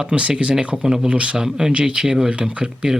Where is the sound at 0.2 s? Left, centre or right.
Right.